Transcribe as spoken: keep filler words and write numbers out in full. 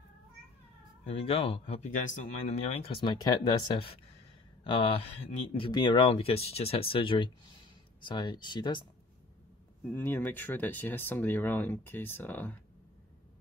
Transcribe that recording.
There we go. I hope you guys don't mind the meowing, because my cat does have uh, need to be around because she just had surgery. So I, she does need to make sure that she has somebody around in case uh,